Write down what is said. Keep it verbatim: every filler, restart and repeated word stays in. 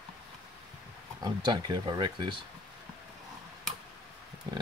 I don't care if I wreck this.